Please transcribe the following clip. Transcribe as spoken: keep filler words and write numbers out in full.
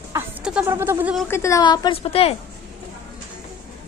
Αυτά τα πράγματα που δεν πρόκειται να πάρεις ποτέ.